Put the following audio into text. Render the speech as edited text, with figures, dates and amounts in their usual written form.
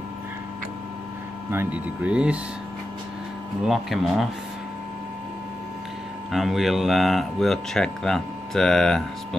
90 degrees, lock him off, and we'll check that spline.